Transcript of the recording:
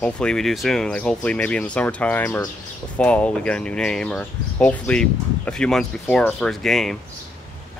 Hopefully we do soon. Like hopefully maybe in the summertime or the fall we get a new name, or hopefully a few months before our first game.